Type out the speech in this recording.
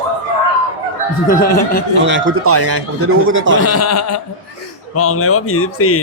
เอาไงคุณจะต่อยยังไง ผมจะดูว่าคุณจะต่อยยังไง บอกเลยว่าผี14